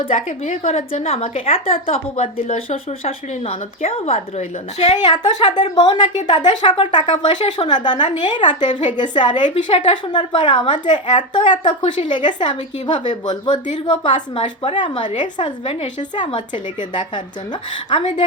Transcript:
যাকে বিয়ে করার জন্য আমাকে এত এত অপবাদ দিল, শ্বশুর শাশুড়ি ননদ কেউ বাদ রইল না। সেই এত সাদের বউ নাকি তাদের সকল টাকা পয়সা সোনা দানা নিয়ে রাতে ভেগেছে। আর এই বিষয়টা শোনার পর আমার যে এত এত খুশি লেগেছে আমি কিভাবে বলবো। দীর্ঘ 5 মাস পরে আমার এক্স হাজব্যান্ড এসেছে আমার ছেলেকে দেখার জন্য। আমি।